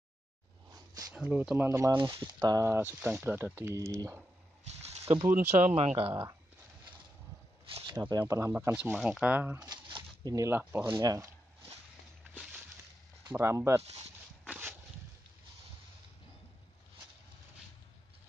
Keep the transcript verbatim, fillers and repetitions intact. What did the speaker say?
Halo teman-teman, kita sedang berada di kebun semangka. Siapa yang pernah makan semangka, inilah pohonnya, merambat.